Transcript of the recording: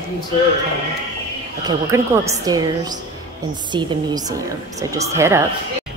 Okay, we're gonna go upstairs and see the museum. So just head up.